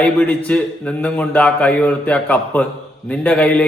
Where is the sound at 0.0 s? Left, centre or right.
Centre.